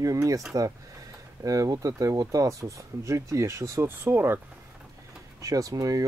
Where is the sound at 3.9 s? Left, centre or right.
Right.